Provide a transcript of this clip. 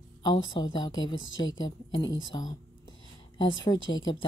Also thou gavest Jacob and Esau. As for Jacob,